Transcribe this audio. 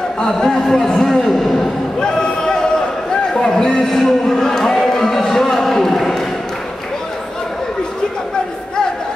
Adulto azul, Fabrício Alves dos Santos. Estica a perna esquerda.